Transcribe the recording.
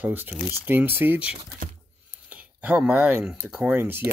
Close to Steam Siege. Oh, mine, the coins.